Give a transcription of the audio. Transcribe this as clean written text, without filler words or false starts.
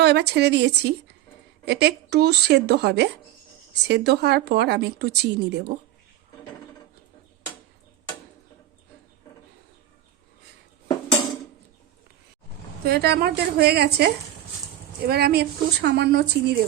এবার ছেড়ে দিয়েছি, এটা একটু সেদ্ধ হবে। সেদ্ধ হওয়ার পর আমি একটু চিনি দেব। তো এটা আমাদের হয়ে গেছে। এবার আমি একটু সামান্য চিনি দেব।